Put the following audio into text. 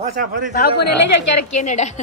બાપુને લઈ જાવ ક્યારેક કેનેડા.